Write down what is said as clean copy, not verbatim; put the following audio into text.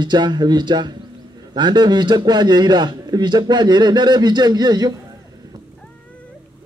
Ebicha, ebicha. Naende ebicha kwanyeira, ebicha kwanyeira, nere ebicha engiya eyio.